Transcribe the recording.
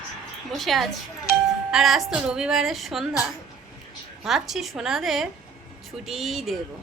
বসে আছি। আর আজ তো রবিবারের সন্ধ্যা, ভাবছি সোনাদের ছুটিই দেব।